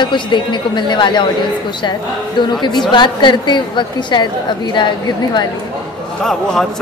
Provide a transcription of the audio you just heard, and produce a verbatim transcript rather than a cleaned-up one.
कुछ देखने को मिलने वाले ऑडियंस को शायद दोनों के बीच बात करते वक्त ही शायद अभीरा गिरने वाली है। हाँ, वो हादसा।